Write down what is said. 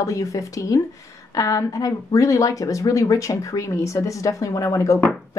W15. And I really liked it. It was really rich and creamy. So this is definitely one I want to go